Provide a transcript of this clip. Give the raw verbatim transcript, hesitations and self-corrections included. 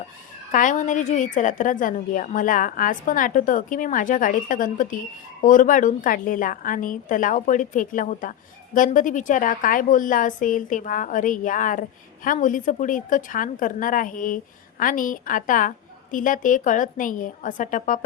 काय म्हणाली जुई, चला तर जाणून घेऊया. मला आज पण आठवतं की मी माझ्या गाडीतला गणपती ओरबाडून काढलेला आणि तलावपडीत फेकला होता. गणपती बिचारा काय बोलला असेल तेव्हा, अरे यार, ह्या मुलीचं पुढे इतकं छान करणार आहे आणि आता तिला ते कळत नाहीये, असा टप्पा.